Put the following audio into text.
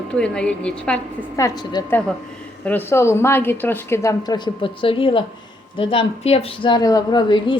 Готую на jedній чвертці, starczy do tego rosołu, Maggi трошки дам, трохи podsolila, dodam pieprz, зараз лавровий лист.